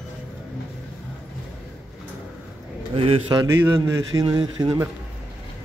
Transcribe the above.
Salida de Cinemark.